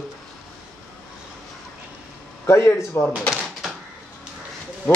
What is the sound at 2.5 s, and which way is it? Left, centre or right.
Speech, left.